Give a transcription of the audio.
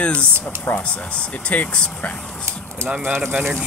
Is a process. It takes practice. And I'm out of energy.